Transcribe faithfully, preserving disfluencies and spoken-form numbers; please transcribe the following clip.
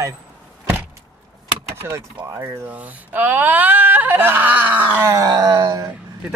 That shit looks fire though. Oh! Ah!